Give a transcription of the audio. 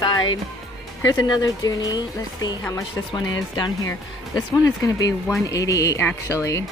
Side. Here's another Dooney. Let's see how much this one is down here. This one is going to be $188 actually.